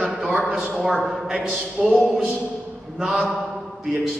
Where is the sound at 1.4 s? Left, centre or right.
Centre.